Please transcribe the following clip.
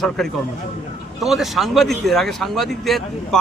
সরকারি কর্মচারী। তোমাদের সাংবাদিকদের আগে সাংবাদিকদের।